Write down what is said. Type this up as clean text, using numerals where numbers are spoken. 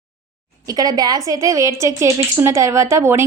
ఇక్కడ బ్యాగ్స్ అయితే weight check చేయించుకున్న తర్వాత బోర్డింగ్.